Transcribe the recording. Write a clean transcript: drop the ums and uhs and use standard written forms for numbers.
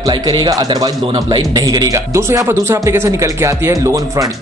Apply करेगा, otherwise loan apply नहीं करेगा। दोस्तों यहाँ पर दूसरा एप्लीकेशन निकल के आती है लोन फ्रंट।